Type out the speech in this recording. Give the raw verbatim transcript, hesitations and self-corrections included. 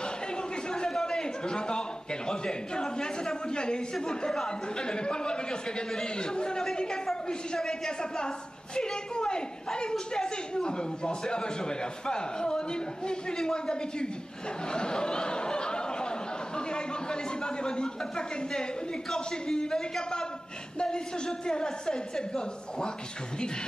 Et vous, qu'est-ce que vous attendez? Que j'attends qu'elle revienne. Qu'elle revienne, c'est à vous d'y aller, c'est vous le coupable. Elle n'avait pas le droit de me dire ce qu'elle vient de me dire. Je vous en aurais dit quatre fois plus si j'avais été à sa place. Filez, courez, allez vous jeter à ses genoux. Ah ben vous pensez, ah ben j'aurais l'air fin. Oh, ni, ni plus ni moins que d'habitude. On dirait que vous ne connaissez pas Véronique, un paquet de nerfs, une écorchée vive, elle est capable d'aller se jeter à la Seine, cette gosse. Quoi? Qu'est-ce que vous dites?